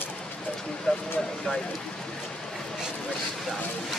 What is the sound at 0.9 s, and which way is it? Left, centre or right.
Speech, left.